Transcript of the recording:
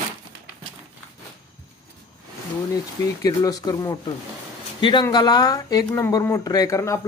2 HP Kirloskar motor. ही डंगाला एक number motor आहे, कारण आपला.